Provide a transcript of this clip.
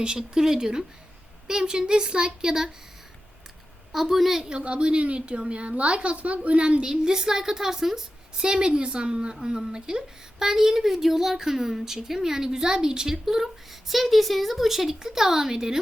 Teşekkür ediyorum. Benim için dislike ya da abone, yok, abone ne diyorum yani, like atmak önemli değil. Dislike atarsanız sevmediğiniz anlamına gelir. Ben de yeni bir videolar kanalını çekerim. Yani güzel bir içerik bulurum. Sevdiyseniz de bu içerikle devam ederim.